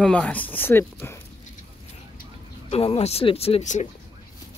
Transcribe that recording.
Mama sleep. Mama sleep, sleep, sleep.